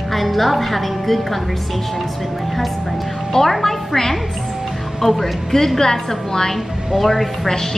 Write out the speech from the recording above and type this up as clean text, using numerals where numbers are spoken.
I love having good conversations with my husband or my friends over a good glass of wine or refreshing.